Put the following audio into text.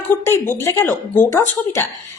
ঘুরতেই বদলে গেল গোটা ছবিটা।